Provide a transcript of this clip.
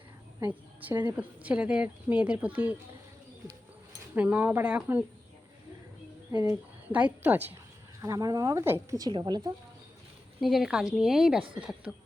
মানে ছেলেদের মেয়েদের প্রতি মানে মা বাবারা এখন দায়িত্ব আছে। আর আমার মা বাবাদের কী ছিল বলো তো? নিজের কাজ নিয়েই ব্যস্ত থাকতো।